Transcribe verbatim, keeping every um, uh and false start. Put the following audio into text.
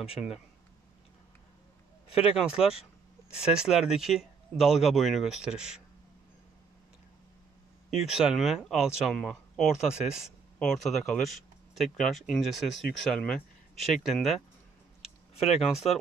Şimdi. Frekanslar seslerdeki dalga boyunu gösterir. Yükselme, alçalma, orta ses ortada kalır. Tekrar ince ses, yükselme şeklinde frekanslar.